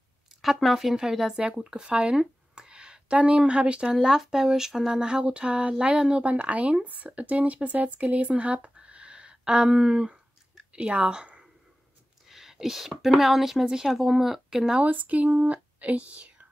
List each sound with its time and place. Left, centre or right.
0.4 s speech: centre; by 3.9 s right
3.9 s speech: centre
6.3 s speech: right
12.3 s speech: centre
14.8 s speech: right